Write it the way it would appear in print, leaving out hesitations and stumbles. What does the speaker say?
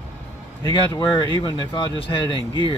It got to where even if I just had it in gear,